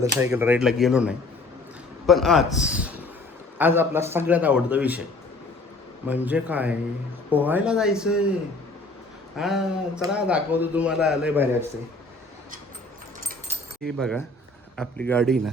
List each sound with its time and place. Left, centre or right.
0.2 s a man's voice: centre
6.1 s a man's voice: centre
9.4 s a man's voice: centre
13.8 s a man's voice: centre